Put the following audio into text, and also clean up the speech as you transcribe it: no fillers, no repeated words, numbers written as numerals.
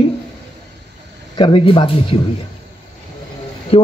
करने की बात लिखी हुई है।